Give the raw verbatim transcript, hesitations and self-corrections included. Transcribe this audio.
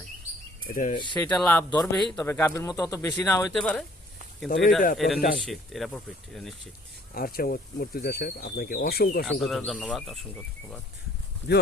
এটা সেটা লাভ ধরবেই, তবে গাভীর মতো অত বেশি না হইতে পারে, কিন্তু এটা তবে এটা এটা profit। নিশ্চিত, এটা প্রফিট, এটা নিশ্চিত। আচ্ছা মর্তুজা সাহেব, আপনাকে অসংখ্য অসংখ্য আপনাদের ধন্যবাদ, অসংখ্য ধন্যবাদ।